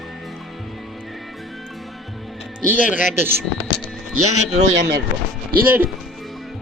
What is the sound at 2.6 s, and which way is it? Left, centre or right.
Speech, centre.